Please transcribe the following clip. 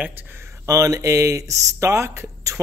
On a stock